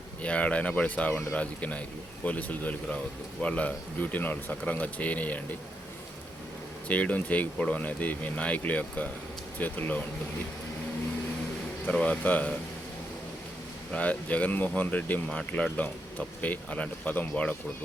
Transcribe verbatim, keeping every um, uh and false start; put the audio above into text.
ఏడైనా పడి సావండి రాజకీయ నాయకులు, పోలీసుల జోలికి రావద్దు. వాళ్ళ డ్యూటీని వాళ్ళు సక్రమంగా చేయనీయండి. చేయడం చేయకపోవడం అనేది మీ నాయకుల యొక్క చేతుల్లో ఉంటుంది. తర్వాత రా జగన్మోహన్ రెడ్డి మాట్లాడడం తప్పే, అలాంటి పదం వాడకూడదు.